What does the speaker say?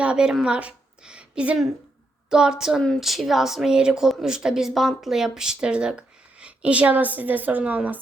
Haberim var. Bizim Dart'ın çivi asma yeri kopmuş da biz bantla yapıştırdık. İnşallah sizde sorun olmaz.